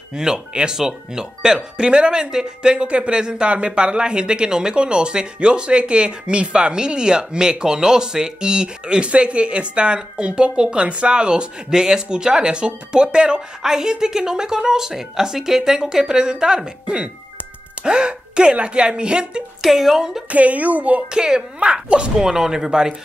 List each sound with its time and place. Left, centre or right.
0.1 s speech: centre
13.6 s a woman's voice: centre
19.6 s a woman's voice: centre
20.0 s a woman's voice: centre
20.2 s a woman's voice: right
21.1 s speech: centre
22.2 s a woman's voice: centre